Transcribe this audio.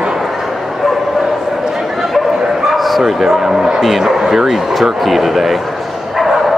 Sorry, Debbie, I'm being very jerky today.